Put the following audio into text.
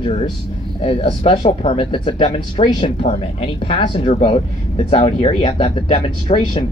A special permit that's a demonstration permit. Any passenger boat that's out here, you have to have the demonstration.